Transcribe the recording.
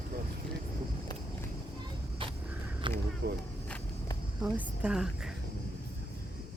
Ось так.